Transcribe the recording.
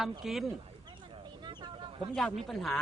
ำกิน ผมอยากมีปัญหา